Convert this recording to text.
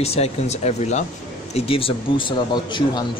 Seconds every lap. It gives a boost of about 200.